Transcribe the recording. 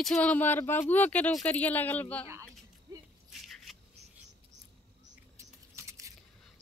हमार बाबुआ के नौकरिया लगल बा।